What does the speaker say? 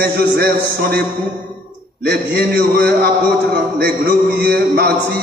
Joseph, son époux, les bienheureux apôtres, les glorieux martyrs.